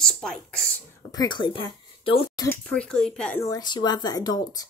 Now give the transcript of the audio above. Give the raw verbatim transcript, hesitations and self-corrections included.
Spikes. A prickly pear. Don't touch prickly pear unless you have an adult.